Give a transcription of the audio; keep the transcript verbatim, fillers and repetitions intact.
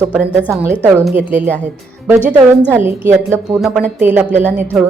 तोपर्यंत चांगले तळून घेतलेले आहेत. भजी तळून झाली की यातलं पूर्णपणे तेल आपल्याला निथळून.